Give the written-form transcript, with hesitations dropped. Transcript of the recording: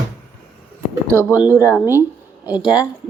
তো বন্ধুরা, আমি এটা